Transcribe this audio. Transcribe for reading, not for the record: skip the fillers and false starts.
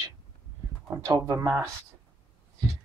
On top of a mast.